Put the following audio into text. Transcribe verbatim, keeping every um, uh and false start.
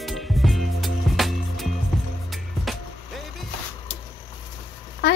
I